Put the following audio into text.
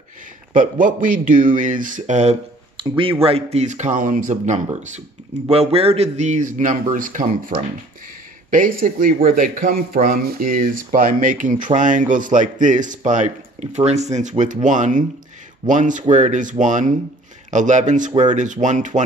But what we do is we write these columns of numbers. Well, where do these numbers come from? Basically, where they come from is by making triangles like this, by, for instance, with 1, 1 squared is 1, 11 squared is 120.